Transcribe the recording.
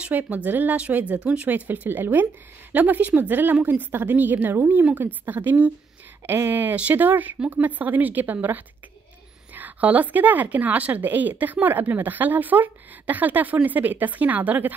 شوية موتزاريلا، شوية زيتون، شوية فلفل ألوان. لو ما فيش موتزاريلا ممكن تستخدمي جبنه رومي، ممكن تستخدمي شيدر، ممكن ما تستخدميش جبن براحتك. خلاص كده هركنها 10 دقايق تخمر قبل ما ادخلها الفرن. دخلتها فرن سابق التسخين على درجه.